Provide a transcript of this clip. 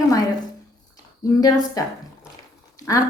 ഇൻട്രസ്റ്റാണ്.